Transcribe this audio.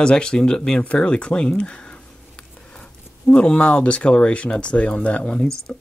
Actually ended up being fairly clean. A little mild discoloration, I'd say, on that one. He's